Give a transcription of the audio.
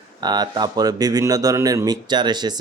তারপরে বিভিন্ন ধরনের মিক্সচার এসেছে।